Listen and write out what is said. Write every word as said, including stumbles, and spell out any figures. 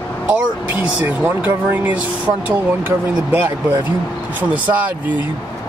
Art pieces, one covering his frontal, one covering the back. But if you, from the side view, you